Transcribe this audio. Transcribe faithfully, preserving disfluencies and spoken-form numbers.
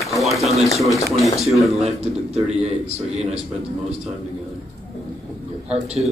I walked on that show at twenty-two and left it at thirty-eight, so he and I spent the most time together. Your part two.